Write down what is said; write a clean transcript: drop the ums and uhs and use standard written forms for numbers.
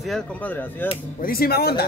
Así es, compadre, así es. Buenísima onda.